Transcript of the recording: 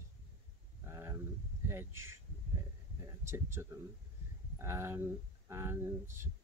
edge tip to them, and